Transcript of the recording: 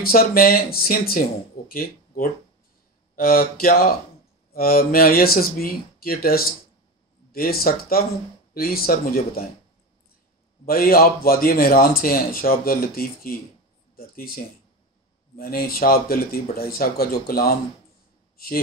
Sir मैं सिंध से हूँ। Okay good. क्या मैं ISSB के टेस्ट दे सकता हूँ? प्लीज़ सर मुझे बताएं। भाई आप वादी मेहरान से हैं, शाह अब्दुल लतीफ़ की धरती से हैं। मैंने शाह अब्दुल लतीफ़ भटाई साहब का जो कलाम शेख।